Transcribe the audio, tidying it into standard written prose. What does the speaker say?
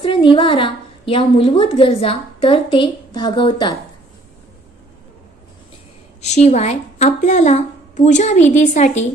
निवारा या मूलभूत गरजा तर ते भागवतात. शिवाय आपल्याला पूजाविधीसाठी.